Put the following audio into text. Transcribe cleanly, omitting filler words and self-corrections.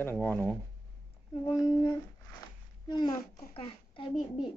Rất là ngon đúng không? Vâng, nhưng mà có cả cái bị.